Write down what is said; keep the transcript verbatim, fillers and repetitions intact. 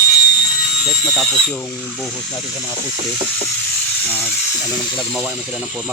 Guys, matapos yung buhos natin sa mga poste, uh, ano naman sila, gumawa naman sila ng forma.